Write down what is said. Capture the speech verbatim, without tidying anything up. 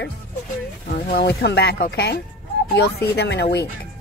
When we come back, okay? You'll see them in a week.